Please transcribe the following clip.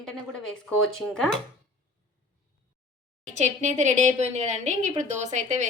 వెంటనే కూడా వేసుకోవచ్చు. ఇంకా చట్నీ అయితే రెడీ అయిపోయింది కదండి. ఇంక ఇప్పుడు దోశ అయితే.